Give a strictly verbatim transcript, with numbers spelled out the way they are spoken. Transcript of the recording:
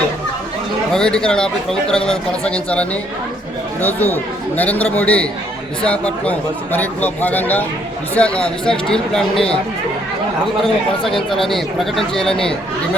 ప్రైవేటీకరణ ఆపి ప్రభుత్వ రంగంలో కొనసాగించాలని ఈరోజు నరేంద్ర మోడీ విశాఖపట్నం పర్యటనలో భాగంగా విశాఖ విశాఖ స్టీల్ ప్లాంట్ని ప్రభుత్వ రంగంలో కొనసాగించాలని ప్రకటన చేయాలని డిమాండ్.